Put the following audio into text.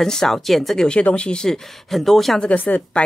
很少见。这个有些东西是很多，像这个是白。